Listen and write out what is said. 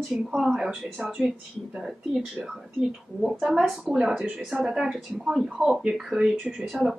情况，还有学校具体的地址和地图。在 MySchool 了解学校的大致情况以后，也可以去学校的。